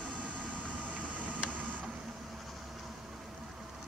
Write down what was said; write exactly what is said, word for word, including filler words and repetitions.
(no speech)